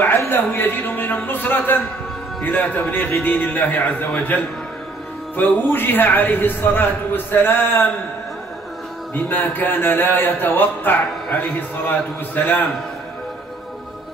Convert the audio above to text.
ولعله يجد منهم نصرة إلى تبليغ دين الله عز وجل. فوجه عليه الصلاة والسلام بما كان لا يتوقع عليه الصلاة والسلام.